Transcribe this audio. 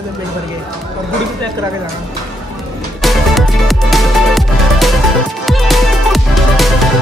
पेट भर गए और गुड़ भी पैक करा के जाना।